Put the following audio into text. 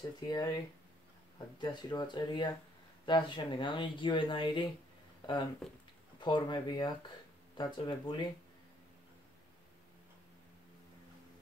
ესეთი არის, Adidas-ი რო აწერია და ასე შემდეგ. ანუ იგივენაირი ფორმები აქვს დაწევებული.